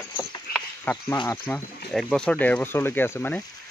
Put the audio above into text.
7 মাহ, 8 মাহ, 1 বছৰ, 1.5 বছৰলৈকে আছে মানে।